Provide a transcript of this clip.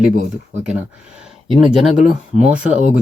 ಬೆಳಿಬೋದು, ಓಕೆನಾ? ಇನ್ನು ಜನಗಳು ಮೋಸ ಹೋಗುದು.